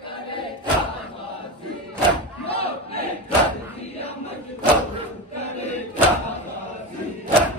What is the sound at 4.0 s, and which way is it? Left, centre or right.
Chant, centre.